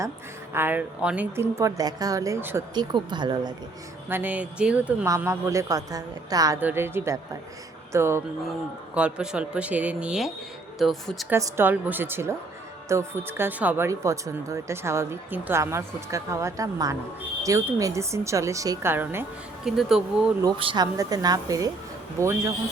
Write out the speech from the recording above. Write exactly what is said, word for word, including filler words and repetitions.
আর অনেক দিন পর দেখা হলে সত্যিই খুব ভালো লাগে, মানে যেহেতু মামা বলে কথা, একটা আদরেরই ব্যাপার। তো গল্প সল্প সেরে নিয়ে তো ফুচকা স্টল বসেছিল। তো ফুচকা সবারই পছন্দ, এটা স্বাভাবিক, কিন্তু আমার ফুচকা খাওয়াটা মানা, যেহেতু মেডিসিন চলে সেই কারণে। কিন্তু তবুও লোভ সামলাতে না পেরে বোন যখন।